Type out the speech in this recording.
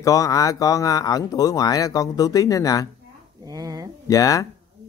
Con ẩn tuổi ngoại đó, con tuổi Tý nữa nè. Dạ.